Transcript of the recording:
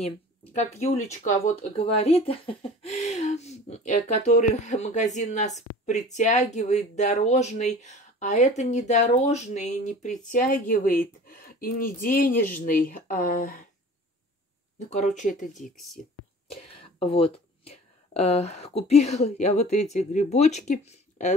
Как Юлечка вот говорит, который магазин нас притягивает, дорожный, а это не дорожный, не притягивает и не денежный. А, ну, короче, это Дикси. Вот. Купила я вот эти грибочки.